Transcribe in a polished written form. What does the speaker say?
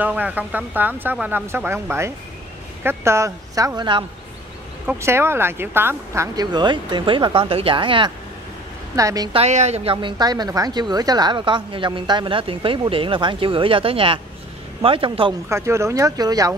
Nha, 088 635 6707. Cutter 6 5. Cúc xéo là 1,8 triệu, thẳng 1,5 triệu, tiền phí bà con tự trả nha. Này miền Tây, vòng vòng miền Tây mình khoảng 1,5 triệu trở lại bà con. Vòng vòng miền Tây mình đó, tiền phí bưu điện là khoảng 1,5 triệu ra tới nhà. Mới trong thùng, chưa đủ nhớt, chưa đủ dầu.